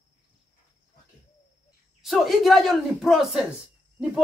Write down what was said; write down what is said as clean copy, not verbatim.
Okay. So hii gradual ni process. Ni.